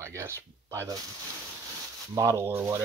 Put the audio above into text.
I guess, by the model.